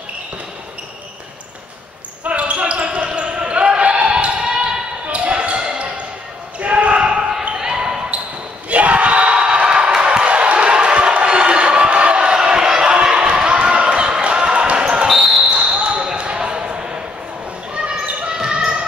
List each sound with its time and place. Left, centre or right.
2.2 s basketball bounce: right
4.4 s basketball bounce: right
5.1 s basketball bounce: right
6.6 s basketball bounce: right
8.6 s crowd: right
12.5 s a sound: right
14.7 s basketball bounce: right
15.0 s basketball bounce: centre
15.5 s basketball bounce: right